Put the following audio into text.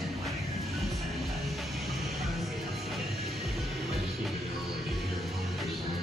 I just need to know, like, if you're 100%